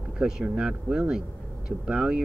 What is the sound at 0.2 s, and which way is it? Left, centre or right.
Speech, centre.